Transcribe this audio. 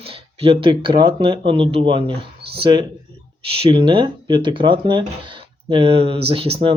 П'ятикратне анодування. Це щільне п'ятикратне захисне.